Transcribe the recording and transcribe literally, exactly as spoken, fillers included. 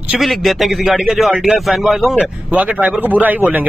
कुछ भी लिख देते हैं किसी गाड़ी के, जो Ertiga fan boys होंगे वो आके ट्राइबर को बुरा ही बोलेंगे।